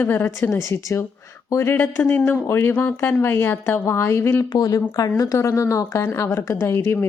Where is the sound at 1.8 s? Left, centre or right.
Left.